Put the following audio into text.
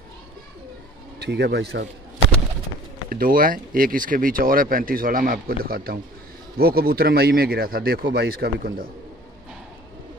ठीक है भाई साहब, दो है, एक इसके बीच और है 35 वाला, मैं आपको दिखाता हूँ। वो कबूतर मई में गिरा था, देखो भाई इसका भी कुंदा।